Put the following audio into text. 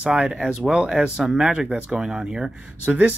Side, as well as some magic that's going on here. So this